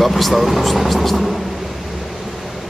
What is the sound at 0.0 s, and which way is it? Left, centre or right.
A man's voice, centre.